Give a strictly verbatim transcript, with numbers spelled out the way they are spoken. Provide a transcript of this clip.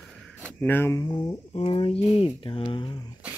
Nam mô A Di Đà.